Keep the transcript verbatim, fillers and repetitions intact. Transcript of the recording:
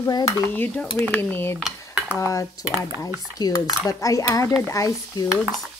Ready, you don't really need uh, to add ice cubes, but I added ice cubes.